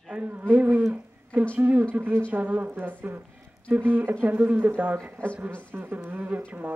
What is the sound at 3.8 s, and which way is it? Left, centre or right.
Speech, right.